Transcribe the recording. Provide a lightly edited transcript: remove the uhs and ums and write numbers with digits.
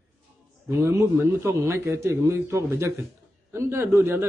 Duŋ ɛ movement mi thuɔ̱k ŋa̱c kɛ tëëk mi thuɔ̱k bɛ jek thi̱n. Ɛn dee do̱r diaal dee.